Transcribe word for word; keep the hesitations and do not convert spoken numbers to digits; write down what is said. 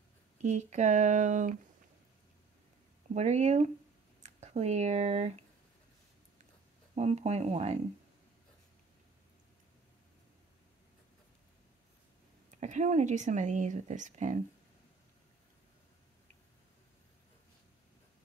Eco, what are you? Clear one point one. I kinda wanna do some of these with this pen.